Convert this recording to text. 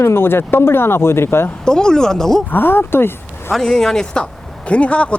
뭐 제가 덤블링 하나 보여드릴까요? 덤블링을 한다고? 아, 또. 아니, 스탑. 괜히 하갖고.